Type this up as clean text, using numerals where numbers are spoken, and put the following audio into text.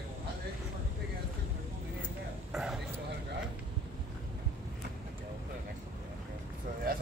How the heck the fucking big ass truck they're pulling in now? They still how to drive? Yeah, we'll put it next to the So that's.